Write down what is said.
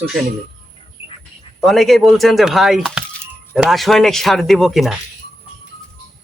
চুষে নেবে। অনেকেই বলছেন যে ভাই রাসায়নিক সার দিব কিনা।